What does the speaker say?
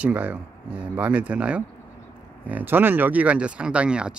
신가요? 예, 마음에 드나요? 예, 저는 여기가 이제 상당히.